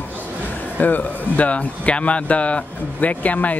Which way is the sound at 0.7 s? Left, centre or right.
Left.